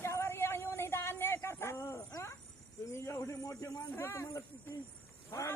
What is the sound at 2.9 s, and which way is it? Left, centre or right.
Cricket, left.